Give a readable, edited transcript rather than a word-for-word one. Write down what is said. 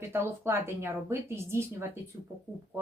Капіталовкладення робити і здійснювати цю покупку.